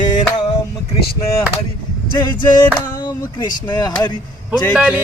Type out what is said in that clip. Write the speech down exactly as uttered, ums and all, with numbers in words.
Ram Krishna Hari, Jai Jai Ram Krishna Hari, Jai Jai.